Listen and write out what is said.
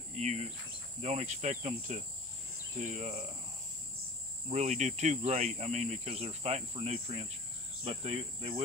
You don't expect them to really do too great, I mean, because they're fighting for nutrients, but they